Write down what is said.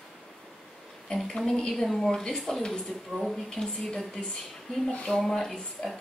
And coming even more distally with the probe, we can see that this hematoma is at